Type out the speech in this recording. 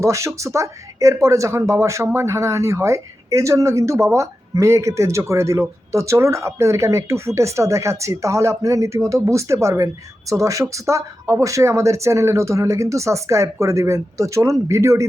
দর্শক শ্রোতা, এরপরে যখন বাবার সম্মান হানাহানি হয়, এই জন্য কিন্তু বাবা মেয়েকে ত্যায্য করে দিল। তো চলুন আপনাদেরকে আমি একটু ফুটেজটা দেখাচ্ছি, তাহলে আপনারা রীতিমতো বুঝতে পারবেন। সো দর্শক শ্রোতা, অবশ্যই আমাদের চ্যানেলে নতুন হলে কিন্তু সাবস্ক্রাইব করে দিবেন। তো চলুন ভিডিওটি।